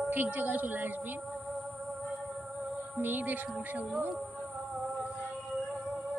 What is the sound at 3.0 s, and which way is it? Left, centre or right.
Speech, right.